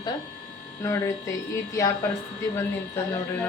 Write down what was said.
ನೋಡ್ರಿ. ಈತ್ ಯಾವ ಪರಿಸ್ಥಿತಿ ಬಂದು ನಿಂತದ ನೋಡ್ರಿ.